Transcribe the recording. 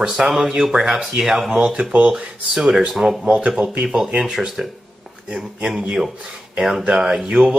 For some of you, perhaps you have multiple suitors, multiple people interested in you, and you